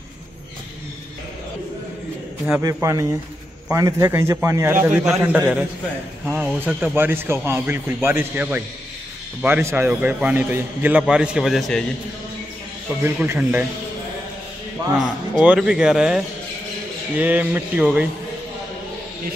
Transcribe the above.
यहाँ पे पानी है, पानी तो है, कहीं से पानी आ रहा है, अभी इतना ठंडा रह रहा है। हाँ हो सकता है बारिश का, हाँ बिल्कुल बारिश का है भाई, तो बारिश आया होगा ये पानी, तो ये गिला बारिश की वजह से है ये, तो बिल्कुल ठंडा है। हाँ और भी गहरा है, ये मिट्टी हो गई।